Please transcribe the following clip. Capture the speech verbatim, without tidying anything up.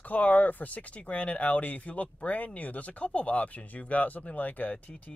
Car for sixty grand in Audi, if you look brand new, there's a couple of options. You've got something like a T T.